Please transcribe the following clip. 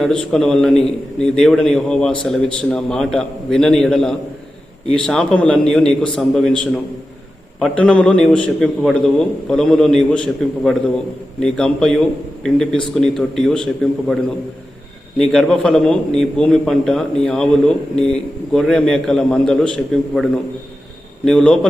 నడుచుకొనవలనని నీ దేవుడైన యెహోవా సెలవిచ్చిన మాట వినని ఎడల ఈ శాపములన్నీ నీకు సంభవించును. పట్టణములో నీవు శపింపబడదువు, పొలములో నీవు శపింపబడదువు. నీ గంపయు పిండి పిసుకు నీ తొట్టియు శపింపబడును. నీ గర్భఫలము, నీ భూమి పంట, నీ ఆవులు, నీ గొర్రె మేకల మందలు శపింపబడును. నీవు లోపల.